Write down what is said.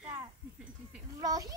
That.